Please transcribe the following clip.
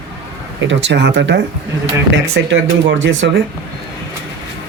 এটা হচ্ছে হাতাটা, ব্যাক সাইডটা একদম গর্জিয়াস হবে।